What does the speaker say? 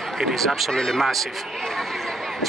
It is absolutely massive.